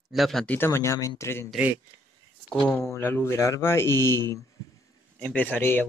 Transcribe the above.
La plantita. Mañana me entretendré con la luz del alba y empezaré a